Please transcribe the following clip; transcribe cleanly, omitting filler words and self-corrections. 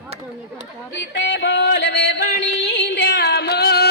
کتے بول وے بنی دیا۔